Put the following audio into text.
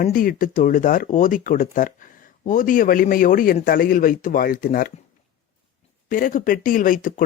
மண்டியிட்டு தொழுதார், ஓதிக் கொடுத்தார். ஓதிய வலிமையோடு என் தலையில் வைத்து வாழ்த்தினார். பிறகு பெட்டியில் வைத்துக்.